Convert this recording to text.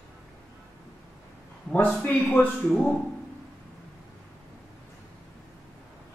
must be equals to